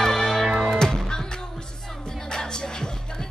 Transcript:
I know it's just something about you. Got me.